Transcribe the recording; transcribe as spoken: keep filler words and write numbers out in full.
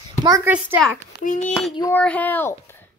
Marker Stack, we need your help.